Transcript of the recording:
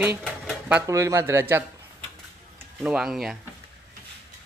Ini 45 derajat nuangnya.